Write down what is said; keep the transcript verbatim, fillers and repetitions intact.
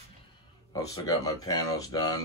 Also got my panels done.